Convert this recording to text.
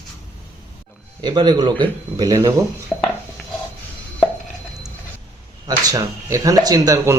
এবার এগুলোকে বেলে নেব। আচ্ছা, এখানে চিন্তার কোনো